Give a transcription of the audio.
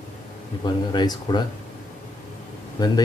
பாருங்கள், ரைஸ் கூட வெந்தயம்.